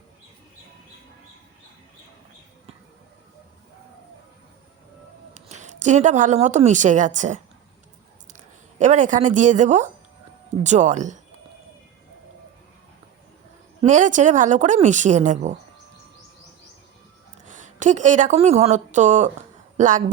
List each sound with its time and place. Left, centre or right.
5.3 s speech: right
8.8 s speech: right
13.8 s speech: right
17.4 s a woman's voice: right